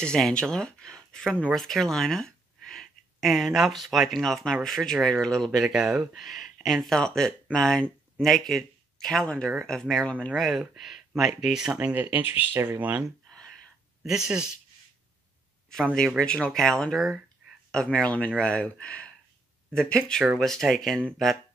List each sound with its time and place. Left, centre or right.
0.0 s speech: centre
10.3 s speech: centre
11.9 s speech: right
13.3 s a sound: centre
14.0 s speech: centre
15.7 s speech: centre